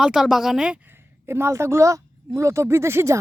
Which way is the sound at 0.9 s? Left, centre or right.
Right.